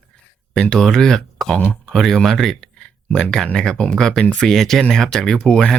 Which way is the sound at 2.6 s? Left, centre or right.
Centre.